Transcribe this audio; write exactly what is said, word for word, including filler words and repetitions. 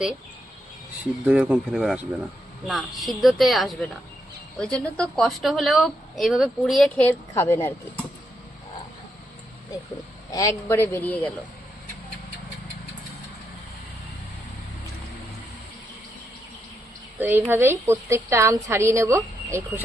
সিদ্ধ এরকম ফ্লেভার আসবে না। না, সিদ্ধতে আসবে না। ওই জন্য তো কষ্ট হলেও এইভাবে পুড়িয়ে খেয়ে খাবেন আর কি। দেখুন একবারে বেরিয়ে গেল। তো এইভাবেই প্রত্যেকটা আম ছাড়িয়ে নেব এই খোসা।